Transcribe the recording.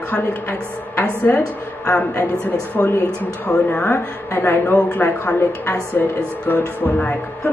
Glycolic acid, and it's an exfoliating toner, and I know glycolic acid is good for like